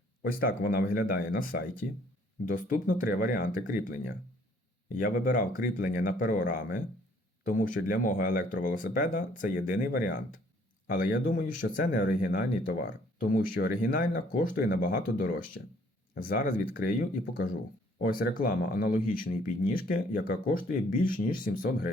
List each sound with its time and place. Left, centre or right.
0.2 s speech: left
18.0 s speech: left